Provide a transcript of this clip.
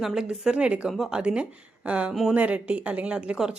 നമ്മൾ ഗ്ലിസറിൻ എടുക്കുമ്പോൾ അതിന് 3 ഇരട്ടി അല്ലെങ്കിൽ അതിൽ കുറച്ച്.